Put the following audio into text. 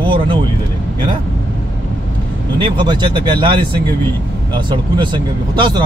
وره نه ولیدلې که نه، نو نیم خبر چې هلته بیا لارې څنګه وي، سړکونه څنګه وي. خو تاسو.